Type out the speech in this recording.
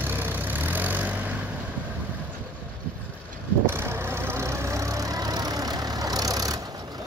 (no speech)